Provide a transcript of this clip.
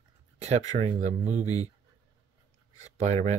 Capturing the movie Spider-Man.